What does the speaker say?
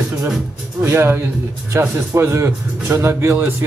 Уже, ну, я сейчас использую черно-белый свет.